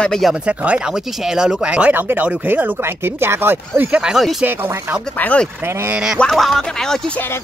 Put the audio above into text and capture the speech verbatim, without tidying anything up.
Bây giờ mình sẽ khởi động cái chiếc xe lên luôn các bạn, khởi động cái đồ điều khiển lên luôn các bạn, kiểm tra coi. Ê các bạn ơi, chiếc xe còn hoạt động các bạn ơi. Nè nè nè. Wow wow các bạn ơi, chiếc xe đang